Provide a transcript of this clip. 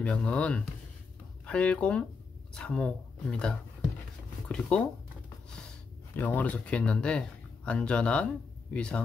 명은 8035입니다. 그리고 영어로 적혀 있는데 안전한 위상.